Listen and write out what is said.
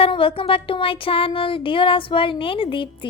Welcome back to my channel Deora's World. నేను దీప్తి.